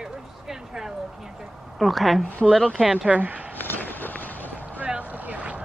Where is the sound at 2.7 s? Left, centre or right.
Centre.